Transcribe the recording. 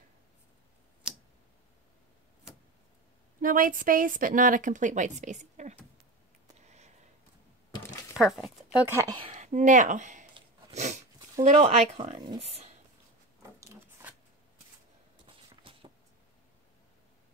No white space, but not a complete white space either. Perfect. Okay, now, little icons.